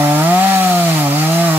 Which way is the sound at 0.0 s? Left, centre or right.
Right.